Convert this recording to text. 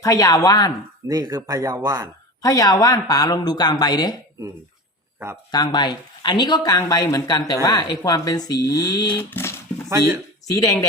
พญาว่าน นี่คือพญาว่าน พญาว่านป๋าลองดูกลางใบเด้ อืมครับ กลางใบ อันนี้ก็กลางใบเหมือนกันแต่ว่าไอความเป็นสี สีแดง